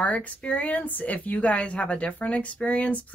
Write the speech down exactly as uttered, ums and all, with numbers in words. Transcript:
Our experience. If you guys have a different experience,